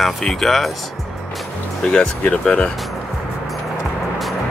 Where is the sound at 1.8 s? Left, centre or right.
Left.